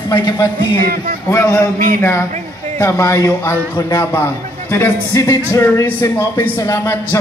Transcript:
May kapatid, Wilhelmina Tamayo Alconaba. To the City Tourism Office, salamat.